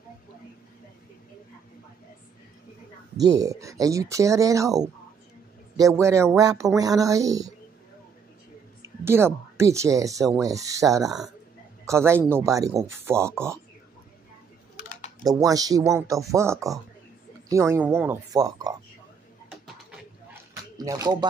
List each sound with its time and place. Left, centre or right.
3.3 s speech: centre
8.8 s a man's voice: centre
14.8 s typing: left
15.2 s speech: centre
20.7 s speech: centre